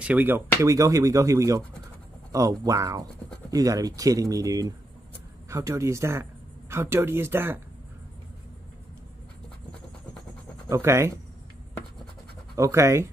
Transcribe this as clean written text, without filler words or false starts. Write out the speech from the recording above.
Here we go. Here we go. Here we go. Here we go. Oh, wow. You got to be kidding me, dude. How dirty is that? How dirty is that? Okay. Okay.